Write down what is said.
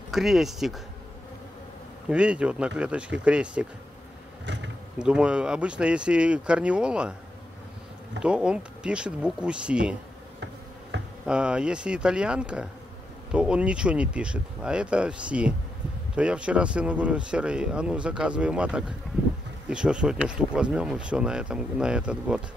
Крестик. Видите, вот на клеточке крестик. Думаю, обычно если карниола, то он пишет букву Си. А если итальянка, то он ничего не пишет. А это Си. То я вчера сыну говорю: Серый, а ну заказывай маток. Еще сотню штук возьмем и все на этот год.